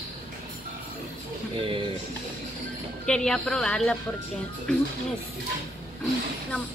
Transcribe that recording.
Quería probarla porque es. No,